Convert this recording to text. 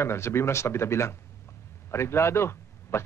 Colonel, sabihin mo na sa tabi-tabi lang. Areglado.